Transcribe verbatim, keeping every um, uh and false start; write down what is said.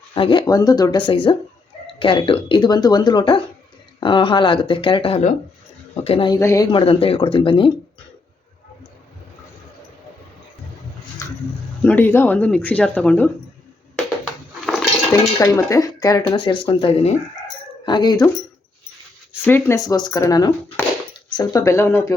ಹಾಗೆ ಒಂದು ದೊಡ್ಡ ಸೈಜು ಕ್ಯಾರೆಟು. ಇದು ಬಂದು ಒಂದು ಲೋಟ ಹಾಲಾಗುತ್ತೆ, ಕ್ಯಾರೆಟ್ ಹಾಲು. ಓಕೆನಾ? ಈಗ ಹೇಗೆ ಮಾಡೋದಂತ ಹೇಳ್ಕೊಡ್ತೀನಿ ಬನ್ನಿ. ನೋಡಿ, ಈಗ ಒಂದು ಮಿಕ್ಸಿ ಜಾರ್ ತಗೊಂಡು ತೆಂಗಿನಕಾಯಿ ಮತ್ತು ಕ್ಯಾರೆಟನ್ನು ಸೇರಿಸ್ಕೊತಾ ಇದ್ದೀನಿ. ಹಾಗೆ ಇದು ಸ್ವೀಟ್ನೆಸ್ಗೋಸ್ಕರ ನಾನು ಸ್ವಲ್ಪ ಬೆಲ್ಲವನ್ನು ಉಪಯೋಗ.